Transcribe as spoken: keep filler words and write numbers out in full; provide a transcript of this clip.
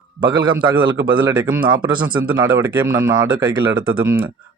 பகல்காம் தாக்குதலுக்கு பதிலடிக்கும் ஆபரேஷன் சிந்தூர் நடவடிக்கையும் நம் நாடு கையில் எடுத்தது.